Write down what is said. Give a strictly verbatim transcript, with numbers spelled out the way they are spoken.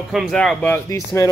Comes out, but these tomatoes.